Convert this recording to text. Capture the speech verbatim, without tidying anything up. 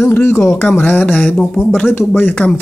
ឬក៏កាមេរ៉ាដែលបងប្អូនបិទហើយទោះបីកម្ម។